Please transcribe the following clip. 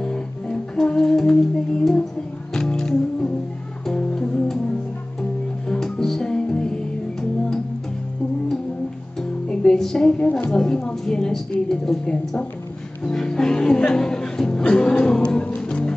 Bij elkaar en ik weet niet wat ik doe, doe. We zijn we hier beland? Oeh. Ik weet zeker dat er iemand hier is die dit ook kent, toch? Oeh.